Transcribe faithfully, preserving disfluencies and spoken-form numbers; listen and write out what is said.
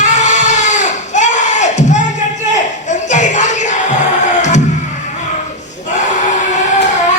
എന്താ കാണിക്കണേ?